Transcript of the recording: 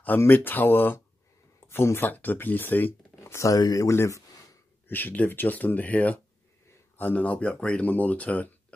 A mid-tower FormFactor PC, so it will live, it should live just under here, and then I'll be upgrading my monitor.